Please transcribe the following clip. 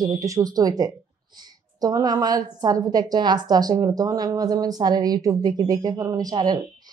একটু সুস্থ হইতে। তখন আমার স্যারের প্রতি একটা আস্থা আসে গেল। তখন আমি মাঝে মাঝে স্যারের ইউটিউব দেখি, দেখে পর মানে স্যারের।